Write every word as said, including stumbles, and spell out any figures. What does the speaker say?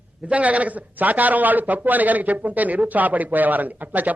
నిజంగా కనుక సాకారం వాళ్ళు తక్కువ అని కనుక చెప్పుంటే నిరుత్సాహపడిపోయేవారండి. అట్లా.